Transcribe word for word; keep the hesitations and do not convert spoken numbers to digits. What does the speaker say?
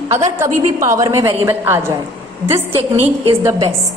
अगर कभी भी पावर में वेरिएबल आ जाए, this technique is the best.